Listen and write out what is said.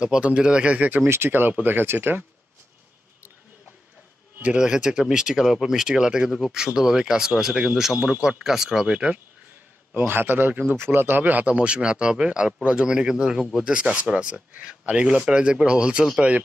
তো প্রথম যেটা দেখা যাচ্ছে একটা মিষ্টি কালার উপর দেখাচ্ছে, এটা যেটা দেখাচ্ছে একটা মিষ্টি কালার উপর, মিষ্টি কালারটা কিন্তু খুব সুন্দরভাবে কাজ করা আছে। এটা কিন্তু সম্পূর্ণ কট কাজ করা হবে এটার, এবং হাতাটাও কিন্তু ফুলাতে হবে, হাতা মৌসুমি হাতা হবে। আর পুরো জমিনে কিন্তু এরকম গর্জিয়াস কাজ করা আছে। আর এগুলো প্রাইস একবার হোলসেল প্রাইস।